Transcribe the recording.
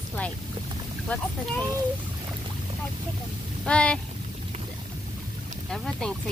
Like, what's the taste? Like chicken. But everything tastes.